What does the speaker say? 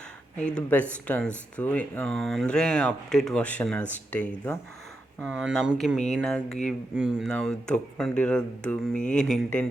ಇದು ಬೆಸ್ಟ್ ಅನಿಸ್ತು. ಅಂದರೆ ಅಪ್ಡೇಟ್ ವರ್ಷನ್ ಅಷ್ಟೇ ಇದು. ನಮಗೆ ಮೇಯ್ನಾಗಿ ನಾವು ತೊಗೊಂಡಿರೋದು ಮೇನ್ ಇಂಟೆನ್ಷನ್.